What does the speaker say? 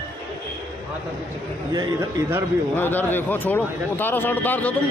ये इधर भी हुआ। इधर देखो, छोड़ो, उतारो शर्ट, उतार दो तुम।